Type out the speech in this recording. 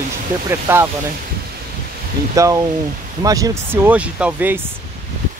A gente interpretava, né? Então, imagino que se hoje, talvez,